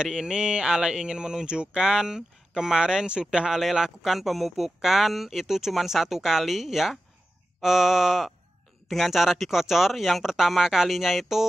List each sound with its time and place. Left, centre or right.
0.0 s speech: centre